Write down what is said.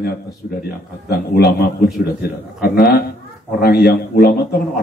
Ternyata sudah diangkat dan ulama pun sudah tidak ada. Karena orang yang ulama itu kan.